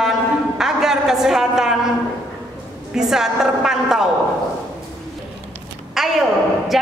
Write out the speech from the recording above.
Agar kesehatan bisa terpantau. Ayo.